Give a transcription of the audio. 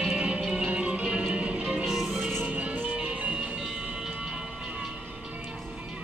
(no speech)